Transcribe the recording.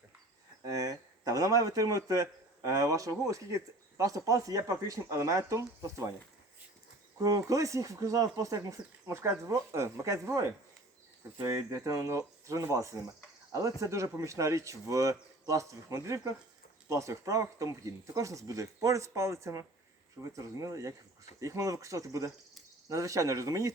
Та вона має витримувати вашу вагу, оскільки пластова палиця є практичним елементом пластування. Колись їх використовували просто як макет зброї, тобто для тренувалися ними. Але це дуже помічна річ в пластових мандрівках, пластових вправах і тому подібне. Також у нас буде поряд з палицями, щоб ви це розуміли, як їх використовувати. Їх можна використовувати буде надзвичайно різноманітно.